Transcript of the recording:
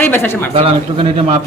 বেশাসে মারছে। দাঁড়ান একটুখানি, এটা মাপ।